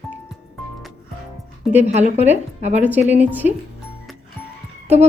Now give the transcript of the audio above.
দিয়ে ভালো করে আবারও চেলে নিচ্ছি। তো।